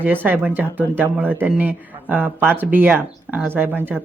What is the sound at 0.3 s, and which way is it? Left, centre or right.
Speech, right.